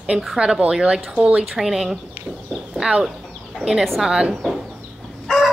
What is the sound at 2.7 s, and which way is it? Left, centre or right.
Speech, right.